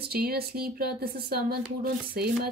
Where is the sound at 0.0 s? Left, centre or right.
Right.